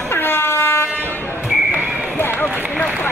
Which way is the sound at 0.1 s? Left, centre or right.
Left.